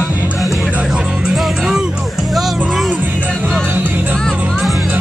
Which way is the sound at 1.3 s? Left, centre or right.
Centre.